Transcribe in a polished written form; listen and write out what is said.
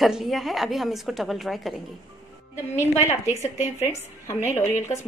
कर लिया है। अभी हम इसको टवल ड्राई करेंगे। मीनवाइल आप देख सकते हैं फ्रेंड्स, हमने लॉरियल का।